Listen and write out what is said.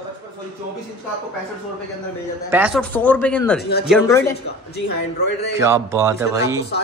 Sorry, 24 inch का आपको 6500 रुपए के अंदर मिल जाता है। 6500 रुपए के अंदर? ये एंड्रॉइड है? जी हाँ, एंड्रॉइड रहेगा। क्या बात है भाई।